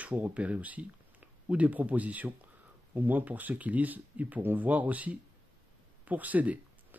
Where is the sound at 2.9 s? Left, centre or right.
Right.